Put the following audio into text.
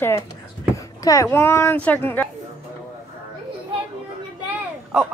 Okay, 1 second, guys. Oh,